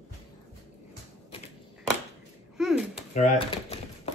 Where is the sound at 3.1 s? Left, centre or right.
Left.